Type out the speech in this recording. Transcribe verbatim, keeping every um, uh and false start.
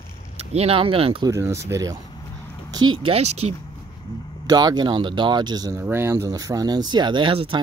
You know, I'm gonna include it in this video. Keep, guys keep dogging on the Dodges and the Rams and the front ends. Yeah, that has a time.